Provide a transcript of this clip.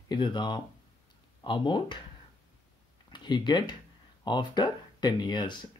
இதுதான் amount he get after 10 years.